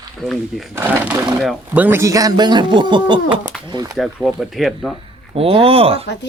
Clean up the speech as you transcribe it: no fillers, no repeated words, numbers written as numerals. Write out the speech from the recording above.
เบิ่งนี่ขี้คร้านเบิ่งแล้ว เบิ่งในขี้คร้านเบิ่งแล้วปู่ รู้จักทั่วประเทศเนาะ โอ้ ทั่วประเท